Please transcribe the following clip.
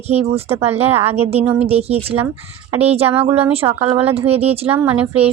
দেখেই বুঝতে পারলে, আর আগের দিনও আমি দেখিয়েছিলাম। আর এই জামাগুলো আমি সকালবেলা ধুয়ে দিয়েছিলাম, মানে ফ্রেশ।